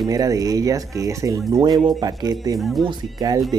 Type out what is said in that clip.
Primera de ellas, que es el nuevo paquete musical de